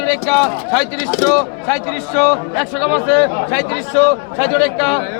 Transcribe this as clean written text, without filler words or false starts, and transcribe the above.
টাকা 3700, 3700, 100 কম আছে, 3700, 37 টাকা।